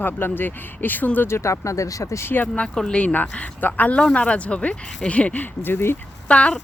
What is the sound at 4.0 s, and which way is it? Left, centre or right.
Speech, left.